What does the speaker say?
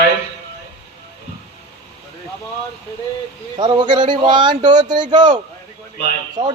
Sir, okay, ready, 1 2 3 go.